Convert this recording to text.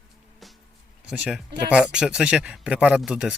W sensie preparat do deski.